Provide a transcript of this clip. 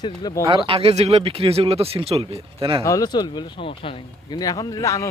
আর আগে যেগুলো বিক্রি হয়েছে ওগুলো তো সিম চলবে, তাই না? তাহলে চলবে, বলে সমস্যা নেই। কিন্তু এখন যেগুলো আনা।